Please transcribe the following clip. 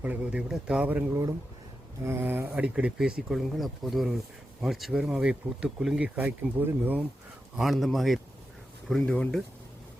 பழகுவதை விட தாவரங்களோடும் அடிக்கடி பேசிக்கொள்ளுங்கள். அப்போது ஒரு மகிழ்ச்சி வரும். அவை பூத்து குலுங்கி காய்க்கும் போது மிகவும் ஆனந்தமாக புரிந்து கொண்டு.